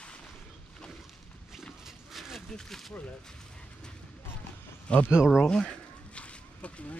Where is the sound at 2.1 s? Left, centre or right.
Centre.